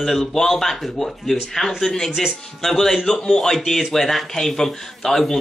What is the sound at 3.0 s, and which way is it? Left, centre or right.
Speech, centre.